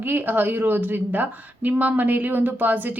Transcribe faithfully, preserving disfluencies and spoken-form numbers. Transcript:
ಇರೋದ್ರಿಂದ ನಿಮ್ಮ ಮನೆಯಲ್ಲಿ ಒಂದು ಪಾಸಿಟಿವ್.